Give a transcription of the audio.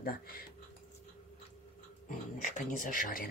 Да. Немножко не зажарено.